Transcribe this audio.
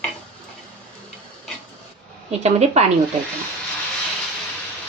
याच्यामध्ये पाणी ओतायचं.